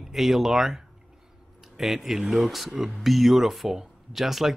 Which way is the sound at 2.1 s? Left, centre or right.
Centre.